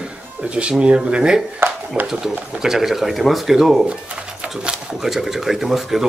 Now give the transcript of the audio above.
一応市民役でね、まあちょっとガチャガチャ書いてますけど、ちょっとガチャガチャ書いてますけど。